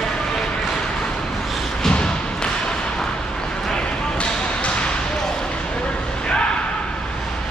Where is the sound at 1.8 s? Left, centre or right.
Left.